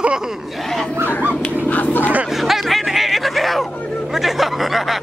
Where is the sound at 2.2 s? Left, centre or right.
Centre.